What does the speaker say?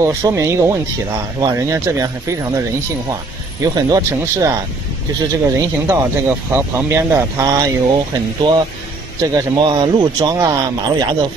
说明一个问题了，是吧？人家这边还非常的人性化，有很多城市啊，就是这个人行道这个旁边的，它有很多这个什么路桩啊、马路牙子。